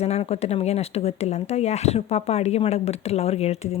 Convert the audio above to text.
ಜನ ಅನ್ಕೋತೀರಿ ನಮಗೇನು ಅಷ್ಟು ಗೊತ್ತಿಲ್ಲ ಅಂತ. ಯಾರು ಪಾಪ ಅಡುಗೆ ಮಾಡೋಕೆ ಬರ್ತಿರಲ್ಲ ಅವ್ರಿಗೆ ಹೇಳ್ತಿದ್ದೀನಿ.